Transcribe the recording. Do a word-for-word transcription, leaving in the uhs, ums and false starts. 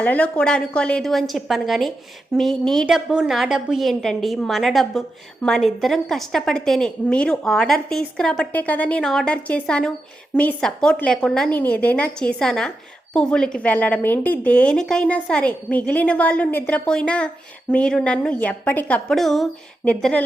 కలలో కూడా అనుకోలేదు అని చెప్పాను. కానీ మీ నీ డబ్బు నా డబ్బు ఏంటండి, మన డబ్బు, మనిద్దరం కష్టపడితేనే, మీరు ఆర్డర్ తీసుకురాబట్టే కదా నేను ఆర్డర్ చేశాను. మీ సపోర్ట్ లేకుండా నేను ఏదైనా చేశానా? పువ్వులకి వెళ్ళడం ఏంటి, దేనికైనా సరే మిగిలిన వాళ్ళు నిద్రపోయినా మీరు నన్ను ఎప్పటికప్పుడు నిద్ర.